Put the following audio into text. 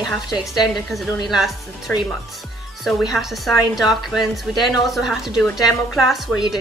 You have to extend it because it only lasts 3 months. So we had to sign documents. We then also had to do a demo class where you did